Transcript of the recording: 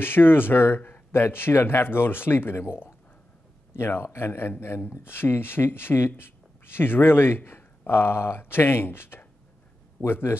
Assures her that she doesn't have to go to sleep anymore, and she's really changed with this.